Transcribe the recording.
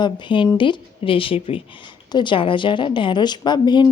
ভেন্ডির recipe. তো যারা যারা ঢ্যাঁড়স বা ভেন্ডি।